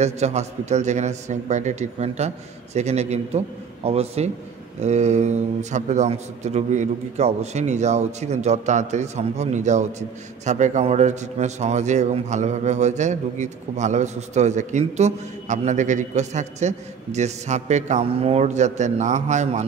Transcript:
যে হসপিটাল যেখানে স্নেক বাইটের ট্রিটমেন্ট হয়, সেখানে কিন্তু অবশ্যই সাপের দংশিত রুগীকে অবশ্যই নিয়ে যাওয়া উচিত, যত তাড়াতাড়ি সম্ভব নিয়ে যাওয়া উচিত। সাপের কামড়ের ট্রিটমেন্ট সহজে এবং ভালোভাবে হয়ে যায়, রুগী খুব ভালোভাবে সুস্থ হয়ে যায়। কিন্তু আপনাদেরকে রিকোয়েস্ট থাকছে যে সাপে কামড় যাতে না হয়।